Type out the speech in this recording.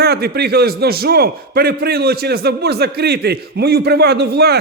Приїхали з ножом, перепригнули через забор закритий, мою приватну власність.